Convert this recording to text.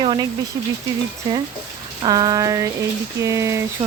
অনেক বেশি বৃষ্টি দিচ্ছে। আর এইদিকে।